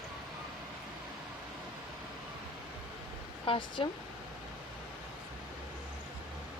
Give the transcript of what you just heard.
Pars'cığım.